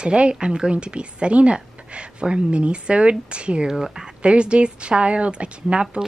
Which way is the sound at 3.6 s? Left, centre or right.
Centre.